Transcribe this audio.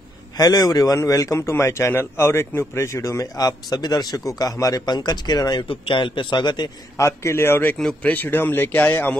Hello everyone, welcome to my channel. और एक new fresh video में आप सभी दर्शकों का हमारे पंकज किराना यूट्यूब चैनल पे स्वागत है। आपके लिए और एक new fresh video हम लेके आए।